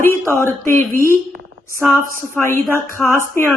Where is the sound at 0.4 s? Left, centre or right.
Left.